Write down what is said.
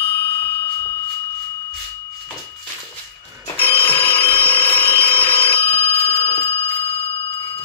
(no speech)